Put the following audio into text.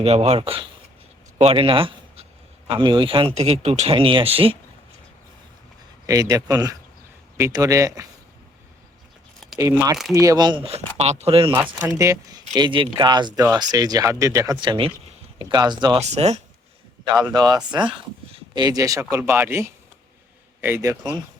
ব্যবহার করে না। আমি ওইখান থেকে একটু উঠায় নিয়ে আসি। এই দেখুন, ভিতরে এই মাটি এবং পাথরের মাঝখান দিয়ে এই যে গাছ দেওয়া আছে, এই যে হাত দিয়ে দেখাচ্ছি আমি, গাছ দেওয়া আছে, ডাল দেওয়া আছে। এই যে সকল বাড়ি, এই দেখুন।